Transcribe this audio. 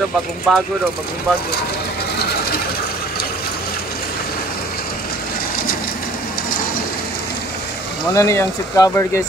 Bagong bago daw, bagong bago. Muna ni ang seat cover guys.